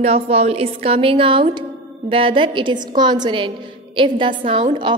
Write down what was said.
Of vowel is coming out, whether it is consonant. If the sound of